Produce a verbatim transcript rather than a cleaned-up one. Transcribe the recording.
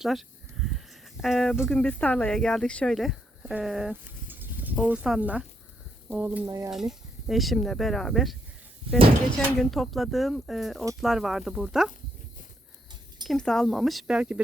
Ee, bugün biz tarlaya geldik şöyle. Ee, Oğuzhan'la, oğlumla yani eşimle beraber. Benim geçen gün topladığım e, otlar vardı burada. Kimse almamış. Belki.